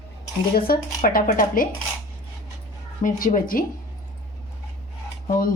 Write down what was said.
म्हणजे कसं पटापट आपले मिरची भजी होऊन.